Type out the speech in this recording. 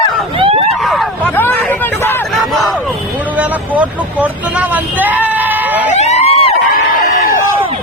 3000 కోట్లు కొడుతున్నాం అంతే.